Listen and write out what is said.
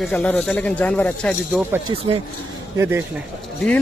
Colour होता है, लेकिन जानवर अच्छा है जी। 2.25 में ये देख लें डील।